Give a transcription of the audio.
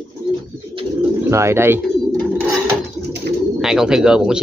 Rồi đây hai con tiger, một con.